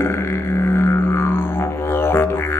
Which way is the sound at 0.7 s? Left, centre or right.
Left.